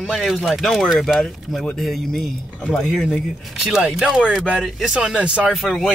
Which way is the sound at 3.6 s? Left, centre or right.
Centre.